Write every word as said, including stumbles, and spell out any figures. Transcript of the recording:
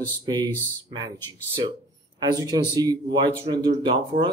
Space managing. So as you can see, white render down for us.